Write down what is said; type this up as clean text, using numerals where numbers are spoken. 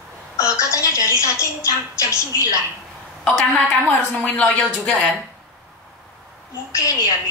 Katanya dari Sha Tin jam 9. Oh, karena kamu harus nemuin lawyer juga kan? Mungkin ya.